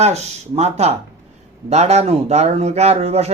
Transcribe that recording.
মাথা। দাঁড়ানো, দাঁড়ানো কার?